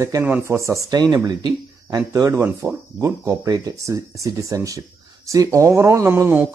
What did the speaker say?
Second one for sustainability, and third one for good corporate citizenship. See, overall നമ്മൾ.